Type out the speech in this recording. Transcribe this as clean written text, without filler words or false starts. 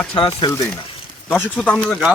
ছাড়া সেল দেই না। দর্শক শ্রোতা, আপনারা গাছ।